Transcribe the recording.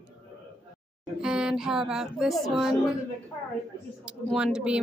And how about this one? One to be